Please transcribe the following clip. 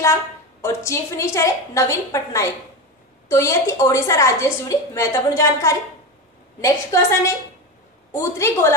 लाल और chief minister है नवीन पटनायक। तो ये थी ओडिशा राज्य से जुड़ी महत्वपूर्ण जानकारी। नेक्स्ट क्वेश्चन है, उत्तरी गोला।